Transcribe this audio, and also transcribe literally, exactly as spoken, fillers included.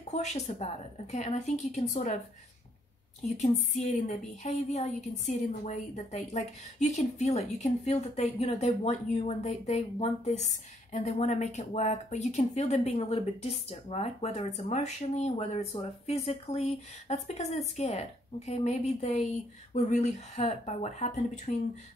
Cautious about it, okay? And I think you can sort of, you can see it in their behavior, you can see it in the way that they, like, you can feel it. You can feel that they, you know, they want you and they, they want this and they want to make it work, but you can feel them being a little bit distant, right? Whether it's emotionally, whether it's sort of physically, that's because they're scared, okay? Maybe they were really hurt by what happened between